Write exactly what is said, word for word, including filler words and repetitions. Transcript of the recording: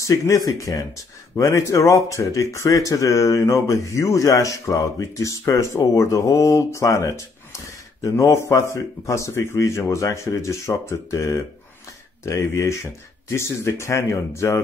Significant. When it erupted, it created a, you know, a huge ash cloud which dispersed over the whole planet. The North Pacific region was actually disrupted, the, the aviation. This is the canyon. There are